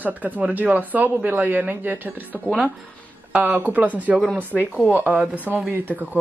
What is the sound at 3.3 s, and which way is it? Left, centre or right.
Speech, right.